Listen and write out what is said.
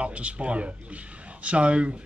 Up to spiral. Yeah. So.